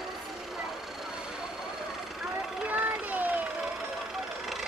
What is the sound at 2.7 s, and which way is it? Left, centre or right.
Vehicle, right.